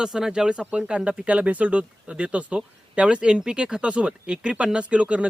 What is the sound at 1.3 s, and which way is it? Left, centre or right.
Speech, right.